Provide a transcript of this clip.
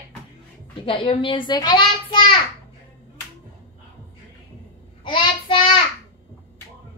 You got your music? Alexa! Alexa!